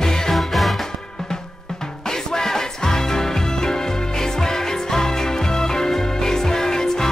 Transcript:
Is where it's at. Is where it's at. Is where it's at.